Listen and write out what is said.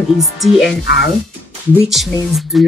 Is DNR, which means do